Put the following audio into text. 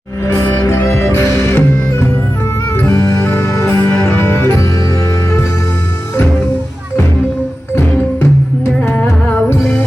หนาว